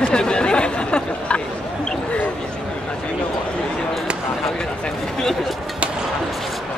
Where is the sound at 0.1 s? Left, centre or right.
Left.